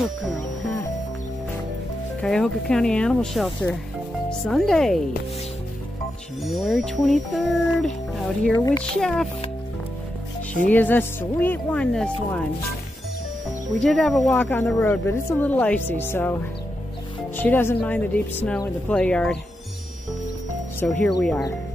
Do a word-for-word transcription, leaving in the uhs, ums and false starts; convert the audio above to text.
Good girl, huh? Cuyahoga County Animal Shelter, Sunday, January twenty-third, out here with Chef. She is a sweet one, this one. We did have a walk on the road, but it's a little icy, so she doesn't mind the deep snow in the play yard. So here we are.